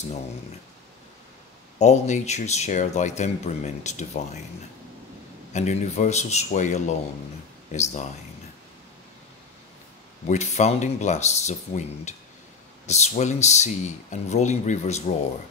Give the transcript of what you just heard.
Known. All natures share thy temperament divine, and universal sway alone is thine. With founding blasts of wind, the swelling sea and rolling rivers roar.